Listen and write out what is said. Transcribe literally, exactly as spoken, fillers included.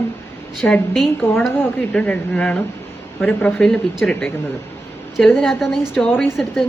ഷഡ്ഡിയും കോണകവും ഒക്കെ ഇട്ടിട്ടാണ് ഓരോ പ്രൊഫൈലിന് പിക്ചർ ഇട്ടേക്കുന്നത്. ചിലതിനകത്താണെങ്കിൽ സ്റ്റോറീസ് എടുത്ത്.